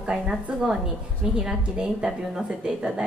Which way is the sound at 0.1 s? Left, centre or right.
Centre.